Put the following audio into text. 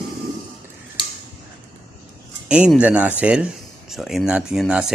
Aim the nozzle. So, aim natin yung nozzle.